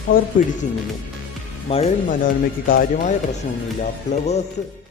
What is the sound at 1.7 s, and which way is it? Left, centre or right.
Speech, left.